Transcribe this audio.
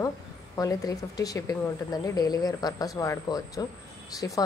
Only 350 shipping ఉంటుందండి. Daily wear purpose వాడుకోవచ్చు. Chiffon.